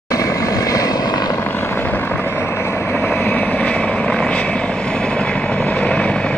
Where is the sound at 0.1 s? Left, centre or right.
Left.